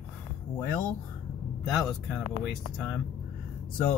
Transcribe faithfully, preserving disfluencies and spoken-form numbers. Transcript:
Well, that was kind of a waste of time. So.